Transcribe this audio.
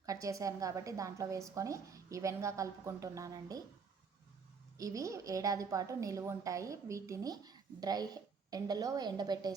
Cut చేశాను కాబట్టి దాంట్లో వేసుకొని ఈవెన్గా కలుపుకుంటున్నానండి. ఇవి ఏడాది పాటు నిలువ ఉంటాయి. వీటిని డ్రై ఎండలో ఎండబెట్టేసి.